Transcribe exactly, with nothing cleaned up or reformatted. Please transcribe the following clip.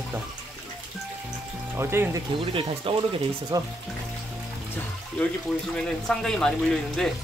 어제 근데 개구리들 다시 떠오르게 돼 있어서, 자, 여기 보시면은 상당히 많이 물려 있는데.